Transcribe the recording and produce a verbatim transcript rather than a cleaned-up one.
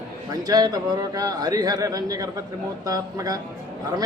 పంచాయత పూర్వక హరిహర హిరణ్యగర్భ త్రిమూర్తాత్మక పరమే.